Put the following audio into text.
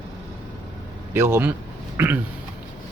เดี๋ยวผม